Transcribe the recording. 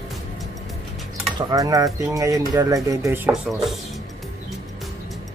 Saka natin ngayon ilalagay guys yung sauce.